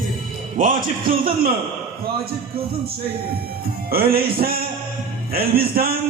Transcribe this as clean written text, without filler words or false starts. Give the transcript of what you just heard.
Vacip kıldın mı? Vacip kıldım şeyhim. Öyleyse Elbiz'den.